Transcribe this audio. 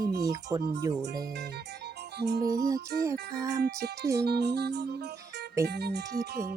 มีคนอยู่เลย คงเหลือแค่ความคิดถึง เป็นที่พึ่ง